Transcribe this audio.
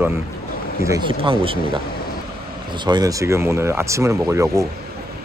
그런 굉장히 힙한 곳입니다. 그래서 저희는 지금 오늘 아침을 먹으려고.